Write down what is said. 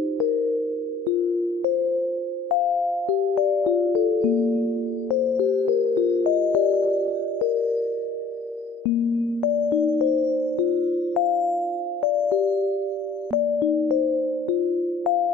(no speech)